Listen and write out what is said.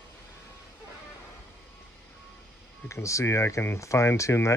You can see I can fine tune that